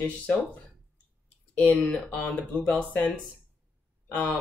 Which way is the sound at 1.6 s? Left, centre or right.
Centre.